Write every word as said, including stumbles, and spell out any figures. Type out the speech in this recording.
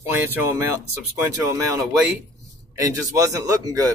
Substantial amount, substantial amount of weight, and just wasn't looking good.